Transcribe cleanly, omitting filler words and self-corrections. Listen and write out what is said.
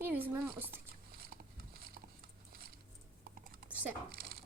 І візьмемо ось таке. Все.